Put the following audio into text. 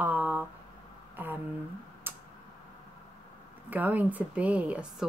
are going to be a